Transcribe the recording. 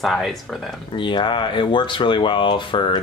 Size for them. Yeah, it works really well for